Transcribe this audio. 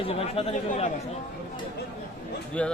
ভাই শয়তানি করে লাভ আছে। 2000।